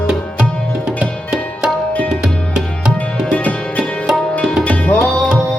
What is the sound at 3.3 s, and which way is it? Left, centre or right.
Music, left.